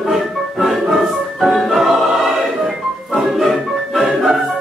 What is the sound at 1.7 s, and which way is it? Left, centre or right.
Opera, centre.